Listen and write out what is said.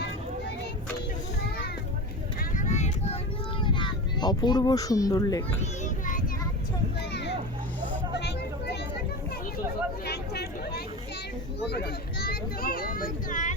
অপূর্ব সুন্দর লেক।